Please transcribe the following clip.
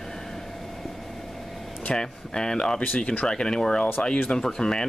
Okay, and obviously you can track it anywhere else. I use them for command.